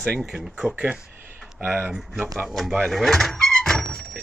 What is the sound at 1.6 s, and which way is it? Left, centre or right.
Speech, right.